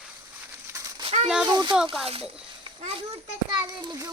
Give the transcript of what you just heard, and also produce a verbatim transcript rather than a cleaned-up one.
Naruto card. Naruto card എനിക്ക്.